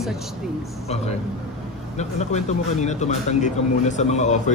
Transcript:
Such things. Okay. Nakwento mo kanina, tumatanggi ka muna sa mga offer.